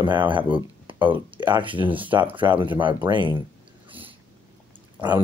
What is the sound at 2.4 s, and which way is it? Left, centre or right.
Speech, centre.